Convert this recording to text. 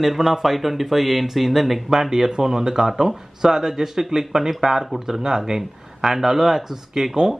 Nirvana 525 ANC இந்த neck band earphone வந்து காட்டும். ஸோ அதை ஜஸ்ட் கிளிக் பண்ணி பேர் கொடுத்துருங்க again. And allow access கேட்கும்.